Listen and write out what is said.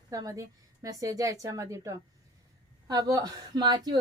മതി, മെസ്സേജ് അയച്ചാൽ മതി കേട്ടോ. അപ്പോൾ മാറ്റി.